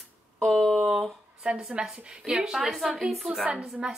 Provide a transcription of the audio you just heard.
Or send us a message. Yeah, usually some people send us a message.